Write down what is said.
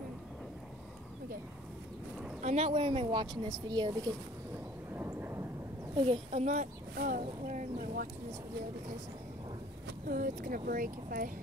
Okay. I'm not wearing my watch in this video because... Okay, I'm not wearing my watch in this video because it's gonna break if I